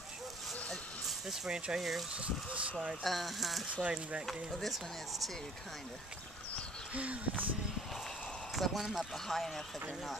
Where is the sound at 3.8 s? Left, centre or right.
Right.